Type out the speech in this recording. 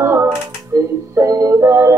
They say that.